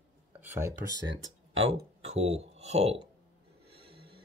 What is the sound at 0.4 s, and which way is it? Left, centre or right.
Speech, centre.